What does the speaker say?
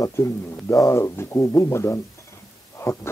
Daha vuku bulmadan.